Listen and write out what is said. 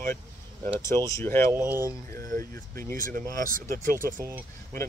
And it tells you how long you've been using the mask, the filter for, when it